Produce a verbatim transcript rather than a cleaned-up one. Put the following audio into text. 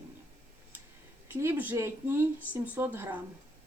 Хліб житній сімсот грам.